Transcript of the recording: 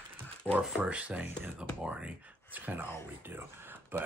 or first thing in the morning. That's kind of all we do. But